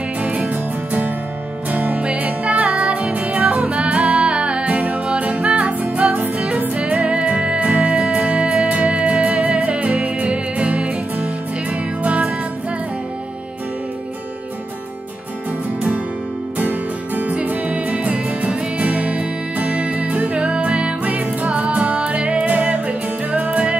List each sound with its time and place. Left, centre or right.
0.2 s music: right
16.5 s music: right
21.0 s music: right